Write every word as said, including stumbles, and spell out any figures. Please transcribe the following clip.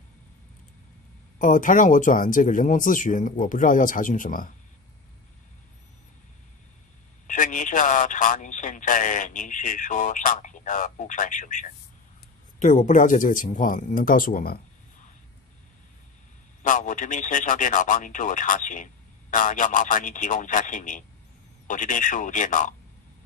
哦，他让我转这个人工咨询，我不知道要查询什么。是您是要查您现在您是说上庭的部分是不是？对，我不了解这个情况，能告诉我吗？那我这边先上电脑帮您做个查询，那要麻烦您提供一下姓名，我这边输入电脑。